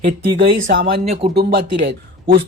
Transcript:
हे तिघही सामान्य कुटुंबातील आहेत. ऊस.